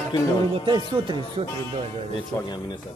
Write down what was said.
Туннэ. Роботай сутрин, сутрин, давай, давай. Не чугъя минеса.